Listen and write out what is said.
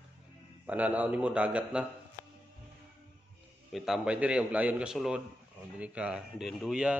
Pananaw nimo dagat na. May tambay diri og layon ka sulod. O diri ka duyan.